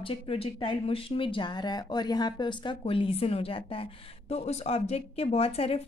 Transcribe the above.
Object projectile motion में जा रहा है और यहाँ पे उसका कोलिजन हो जाता है, तो उस ऑब्जेक्ट के बहुत सारे